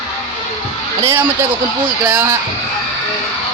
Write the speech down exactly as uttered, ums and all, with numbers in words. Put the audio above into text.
อันนี้เรามาเจอกับคุณฟุกอีกแล้วฮะ